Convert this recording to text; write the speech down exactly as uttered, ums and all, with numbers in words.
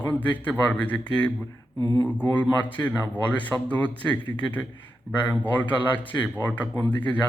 তখন দেখতে পারবে যে কে গোল মারছে না বলের শব্দ হচ্ছে, ক্রিকেটে বলটা লাগছে, বলটা কোন দিকে।